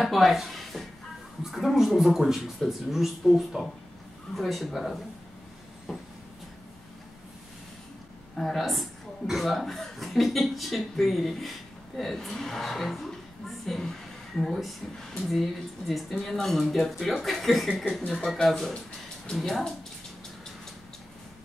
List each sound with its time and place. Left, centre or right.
0.0 s a man's voice: centre
5.9 s a sound: centre
8.4 s a man's voice: centre
15.9 s a man's voice: centre
19.3 s a man's voice: centre